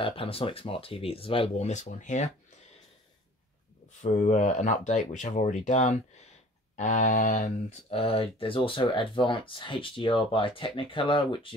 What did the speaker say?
Panasonic Smart TV. It's available on this one here through an update which I've already done. And there's also Advanced HDR by Technicolor, which